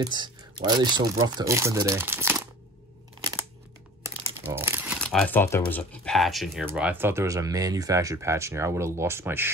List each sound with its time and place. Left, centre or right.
0.0 s speech: centre
4.0 s crumpling: centre
5.0 s speech: centre